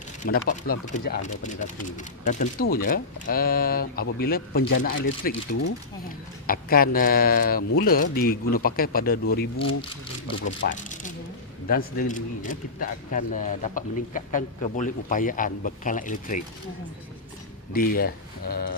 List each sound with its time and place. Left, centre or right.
0.2 s speech: left
10.7 s speech: left
17.7 s speech: left